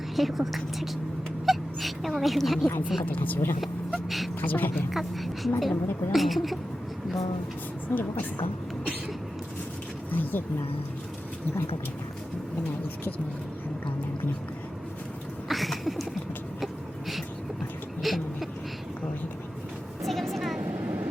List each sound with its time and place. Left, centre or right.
0.2 s a woman's voice: centre
3.1 s a woman's voice: left
4.9 s a woman's voice: centre
7.9 s speech: left
10.1 s speech: left
15.4 s a sound: centre
18.0 s a sound: centre
20.0 s vehicle: centre
20.6 s vehicle: right